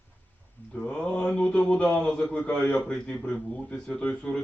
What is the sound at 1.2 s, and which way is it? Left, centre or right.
A man's voice, left.